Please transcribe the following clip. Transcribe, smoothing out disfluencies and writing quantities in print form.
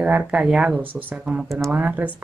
Quedar callados, o sea, como que no van a responder.